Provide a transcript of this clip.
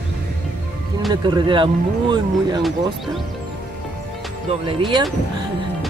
Tiene una carretera muy, muy angosta, doble vía.